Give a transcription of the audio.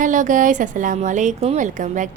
Hello guys, അസ്സലാമു അലൈക്കും. Welcome back.